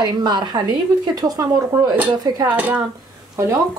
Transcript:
این مرحله بود که تخم مرغ رو اضافه کردم. حالا.